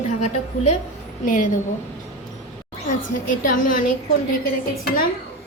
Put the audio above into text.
ঢাকাটা খুলে নেড়ে দেবো। আচ্ছা, এটা আমি অনেকক্ষণ ঢেকে রেখেছিলাম।